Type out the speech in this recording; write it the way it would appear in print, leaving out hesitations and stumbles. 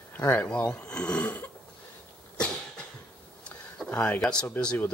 All right, well, I got so busy with